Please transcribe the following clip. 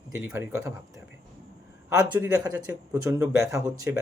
ডেলিভারির কথা ভাবতে হবে। আর যদি দেখা যাচ্ছে প্রচণ্ড ব্যথা হচ্ছে,